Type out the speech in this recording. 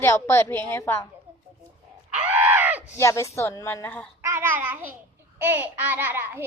เดี๋ยวเปิดเพลงให้ฟัง อย่าไปสนมันนะคะ อาดาดาเฮเออาดาดาเฮ